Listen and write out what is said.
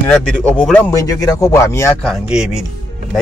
Obwo obulamu bwenjogerako bwa myaka ng'ebiri.